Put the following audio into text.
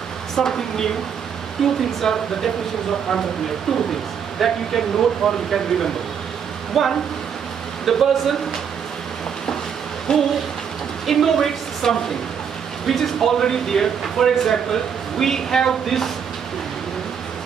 Something new. Two things are the definitions of entrepreneur. Two things that you can note or you can remember. One, the person who innovates something which is already there. For example, we have this.